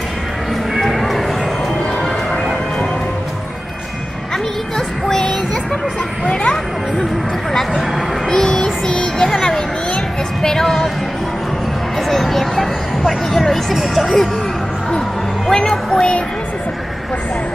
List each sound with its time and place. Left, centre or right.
0.8 s music: centre
4.7 s music: centre
8.3 s child singing: centre
10.4 s music: centre
12.1 s a sound: centre
13.3 s vehicle: centre
13.7 s music: centre
15.5 s music: centre